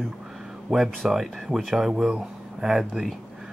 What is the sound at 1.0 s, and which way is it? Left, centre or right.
Speech, centre.